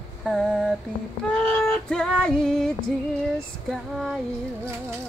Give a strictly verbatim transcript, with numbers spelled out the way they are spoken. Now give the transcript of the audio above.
Happy birthday, dear Skylar.